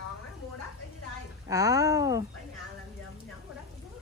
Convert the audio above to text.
Ồ.